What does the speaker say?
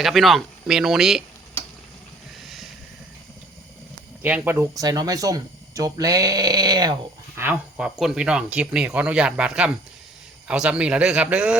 ครับพี่น้องเมนูนี้ แกงปลาดุกใส่หน่อไม้ส้ม จบแล้วเอาขอบคุณพี่น้องคลิปนี้ขออนุญาตบาดคำ เอาซ้ำนี่ละเด้อครับเด้